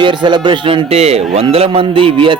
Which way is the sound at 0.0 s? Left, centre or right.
Right.